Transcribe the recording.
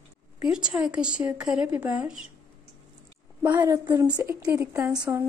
1 çay kaşığı karabiber. Baharatlarımızı ekledikten sonra